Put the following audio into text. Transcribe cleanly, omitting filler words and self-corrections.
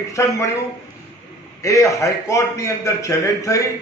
શિક્ષણ મળ્યું એ હાઈકોર્ટની અંદર ચેલેન્જ થઈ.